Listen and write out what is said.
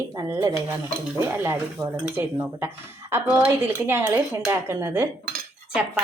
നല്ല ഇതായി വന്നിട്ടുണ്ട്. എല്ലാവരും ഇതുപോലെ ഒന്ന് ചെയ്ത് നോക്കട്ടെ. അപ്പോൾ ഇതിലേക്ക് ഞങ്ങൾ ഉണ്ടാക്കുന്നത്.